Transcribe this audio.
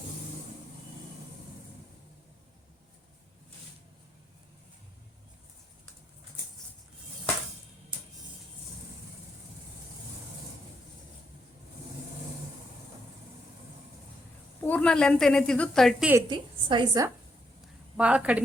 ಪೂರ್ಣ ಲೆಂತ್ ಏನೈತಿ ಇದು 30 ಐತಿ ಸೈಜ, ಭಾಳ ಕಡಿಮೆ.